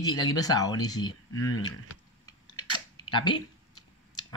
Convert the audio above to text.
Lagi besar di sini. Tapi.